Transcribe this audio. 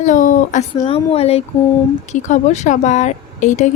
Hello, আসসালামু আলাইকুম। কি খবর সবার? এইটা।